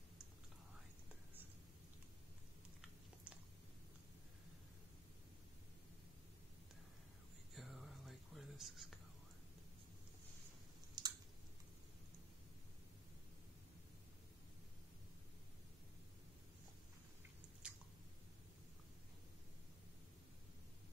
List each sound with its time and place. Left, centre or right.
7.5 s whispering: centre
11.0 s a sound: centre
17.6 s chewing: centre